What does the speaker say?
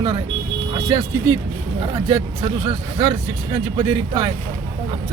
होणार आहे. अशा स्थितीत राज्यात 67,000 शिक्षकांची पदे रिक्त आहेत. आमचं.